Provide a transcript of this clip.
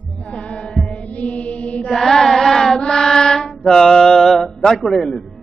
దా దా కూడా ఏం లేదు.